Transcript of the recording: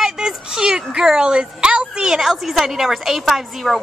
This cute girl is Elsie, and Elsie's ID number is A50.